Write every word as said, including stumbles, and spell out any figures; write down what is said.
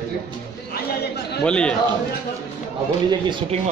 बोलिए। बोलिए कि शूटिंग में।